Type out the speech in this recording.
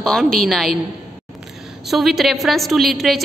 Compound D9. So with reference to literature.